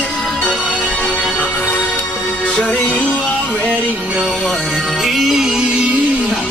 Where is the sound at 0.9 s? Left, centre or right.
Left.